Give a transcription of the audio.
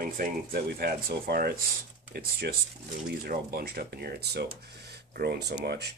Thing that we've had so far. It's just the leaves are all bunched up in here. It's so growing so much.